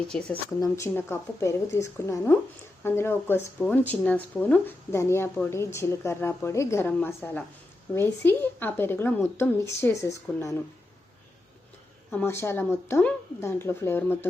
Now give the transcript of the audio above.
చేసేసుకుందాం. చిన్న కప్పు పెరుగు తీసుకున్నాను. అందులో ఒక స్పూన్, చిన్న స్పూను ధనియా పొడి, జీలకర్ర పొడి, గరం మసాలా వేసి ఆ పెరుగులో మొత్తం మిక్స్ చేసేసుకున్నాను. ఆ మసాలా మొత్తం దాంట్లో ఫ్లేవర్ మొత్తం.